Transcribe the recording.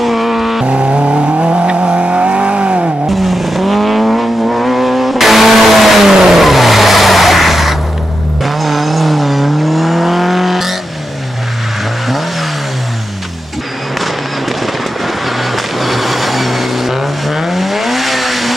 (no speech)